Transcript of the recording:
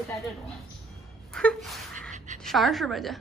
带这种的。上是吧姐？